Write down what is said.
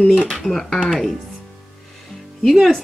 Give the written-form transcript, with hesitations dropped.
My eyes. You guys.